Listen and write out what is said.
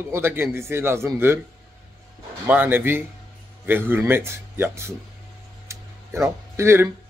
O da kendisi lazımdır. Manevi ve hürmet yapsın. Bilirim.